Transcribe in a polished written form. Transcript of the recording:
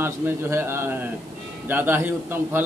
मास में जो है ज़्यादा ही उत्तम फल।